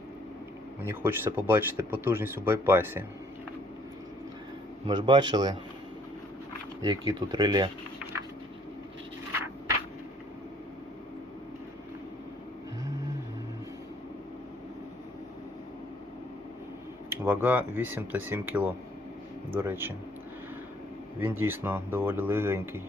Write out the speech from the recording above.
Мені хочеться побачити потужність у байпасі. Ми ж бачили, які тут реле. Вага 8 та 7 кг, до речі. Він дійсно доволі легенький.